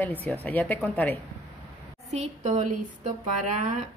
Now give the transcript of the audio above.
Deliciosa, ya te contaré. Sí, todo listo para